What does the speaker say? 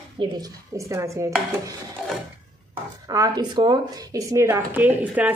ये देखिए इस तरह से है, ठीक है। आप इसको इसमें रख के इस तरह।